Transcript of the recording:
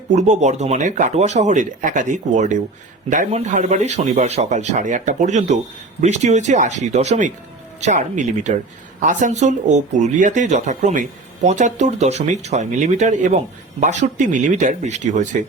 পূর্ব বর্ধমানের কাটোয়া শহরের একাধিক ওয়ার্ডেও। ডায়মন্ড হারবারে শনিবার সকাল 8:30 পর্যন্ত বৃষ্টি হয়েছে 80.4 মিলিমিটার। আসানসোল ও পুরুলিয়াতে যথাক্রমে 75.6 মিলিমিটার এবং 62 মিলিমিটার বৃষ্টি হয়েছে।